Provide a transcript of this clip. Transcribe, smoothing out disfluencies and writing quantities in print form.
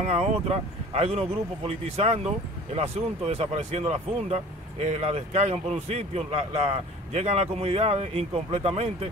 A otra. Hay algunos grupos politizando el asunto, desapareciendo la funda, la descargan por un sitio, llegan a las comunidades incompletamente.